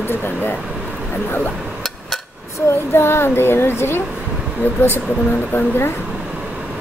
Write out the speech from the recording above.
கொடுத்துருக்காங்க, அதனால தான். ஸோ இதுதான் அந்த எனர்ஜி. இந்த க்ளோஸ்அப் கொண்டு வந்து காமிக்கிறேன்.